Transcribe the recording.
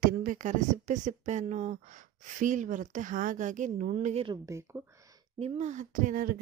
ತಿನ್ಬೇಕಾದ್ರೆ ಸಿಪ್ಪೆ ಸಿಪ್ಪೆ ಅನ್ನೋ ಫೀಲ್ ಬರುತ್ತೆ. ಹಾಗಾಗಿ ನುಣ್ಣಗೆ ರುಬ್ಬಬೇಕು. ನಿಮ್ಮ ಹತ್ರ ಏನಾದ್ರು.